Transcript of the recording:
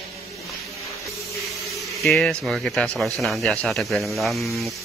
Oke, semoga kita selalu senantiasa ada dalam.